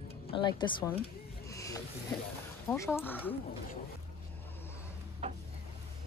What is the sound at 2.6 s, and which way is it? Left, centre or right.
Speech, centre.